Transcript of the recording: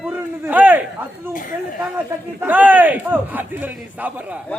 புருன்னுது. ஏய். அடுத்தது உன் பெல்லு தேங்காய் சட்னி தான். டேய், அதுல நீ சாப்பிடுற.